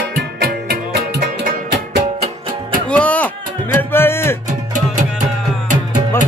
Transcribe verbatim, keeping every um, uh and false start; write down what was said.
वाह दिनेश भाई।